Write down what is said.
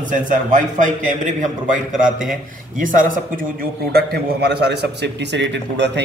Sensor, wifi कैमरे भी हम प्रोवाइड कराते हैं। ये सारा सब कुछ जो प्रोडक्ट है वो हमारे सारे सब सेफ्टी से रिलेटेड प्रोडक्ट हैं।